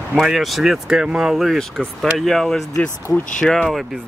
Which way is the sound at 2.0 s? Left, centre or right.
Centre.